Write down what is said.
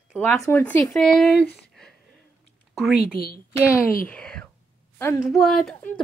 The last one safe is Greedy. Yay. And what?